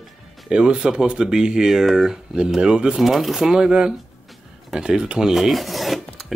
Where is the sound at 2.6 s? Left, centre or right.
Centre.